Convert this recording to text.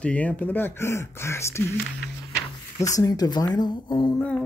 D amp in the back. Class D. Listening to vinyl? Oh no.